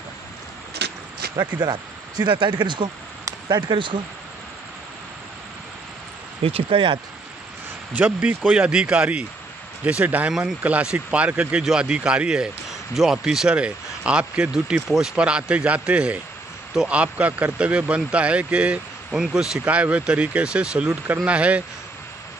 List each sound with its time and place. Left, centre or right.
1.3 s speech: right
6.7 s speech: right
7.9 s speech: right